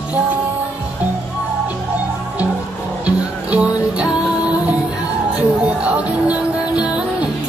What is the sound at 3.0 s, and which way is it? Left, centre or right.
Music, centre.